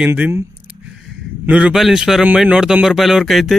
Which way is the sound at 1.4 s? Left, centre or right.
Right.